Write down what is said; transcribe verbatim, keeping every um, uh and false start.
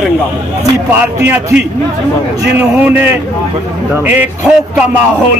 ऐसी पार्टियां थी जिन्होंने एक खौफ का माहौल।